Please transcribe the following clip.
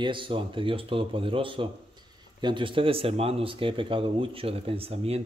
Confieso ante Dios Todopoderoso y ante ustedes, hermanos, que he pecado mucho de pensamiento.